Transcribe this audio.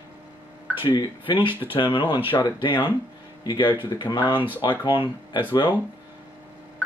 To finish the terminal and shut it down, you go to the commands icon as well.